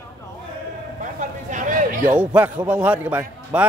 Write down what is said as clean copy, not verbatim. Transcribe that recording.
Vũ phát không bóng hết các bạn.